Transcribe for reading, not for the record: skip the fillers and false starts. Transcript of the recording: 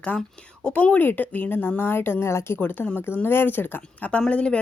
ഉപ്പും കൂടിയിട്ട് വീണ്ടും നന്നായിട്ട് അങ്ങ് ഇളക്കി കൊടുത്ത് നമുക്കിതൊന്ന് വേവിച്ചെടുക്കാം. അപ്പോൾ നമ്മളിതിൽ